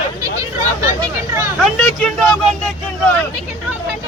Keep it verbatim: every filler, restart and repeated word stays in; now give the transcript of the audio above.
கண்டிக்கின்றோம், கண்டிக்கின்றோம். கண்டிக்கின்றோம், கண்டிக்கின்றோம். கண்டிக்கின்றோம்.